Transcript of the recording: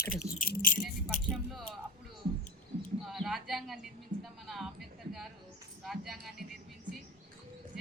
తెలియని పక్షంలో అప్పుడు రాజ్యాంగాన్ని నిర్మించిన మన అంబేద్కర్ గారు రాజ్యాంగాన్ని నిర్మించి.